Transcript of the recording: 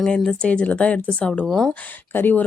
இந்த ஸ்டேஜில் தான் எடுத்து சாப்பிடுவோம். கறி ஒரு.